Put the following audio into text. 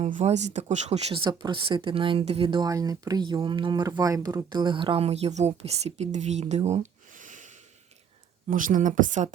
Увазі. Також хочу запросити на індивідуальний прийом. Номер вайберу, телеграму є в описі під відео. Можна написати.